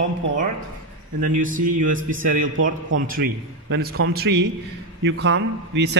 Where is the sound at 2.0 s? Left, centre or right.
Right.